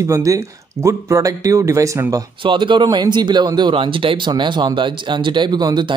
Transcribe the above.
வந்து good productive device நண்பா. So அதுக்கப்புறம் எம்சிபியில் வந்து ஒரு 5 டைப் சொன்னேன். ஸோ அந்த 5 டைப்புக்கு வந்து